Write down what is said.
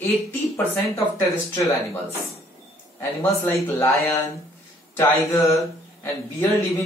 80% of terrestrial animals, animals like lion, tiger and bear live in